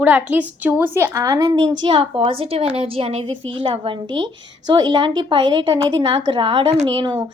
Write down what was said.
కూడా అట్లీస్ట్ చూసి ఆనందించి ఆ పాజిటివ్ ఎనర్జీ అనేది ఫీల్ అవ్వండి. సో ఇలాంటి పైరైట్ అనేది నాకు రావడం నేను.